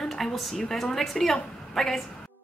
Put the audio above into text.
I will see you guys on the next video. Bye guys.